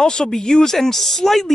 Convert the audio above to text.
Also be used and slightly